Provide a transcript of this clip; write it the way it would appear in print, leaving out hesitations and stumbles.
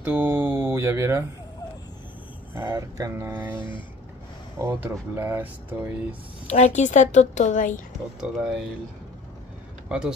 Tú, ¿ya vieron? Arcanine, otro Blastoise. Aquí está Totodile. Totodile. ¿Cuántos?